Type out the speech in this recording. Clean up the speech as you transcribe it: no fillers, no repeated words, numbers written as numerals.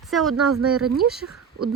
Це одна з найраніших, одна.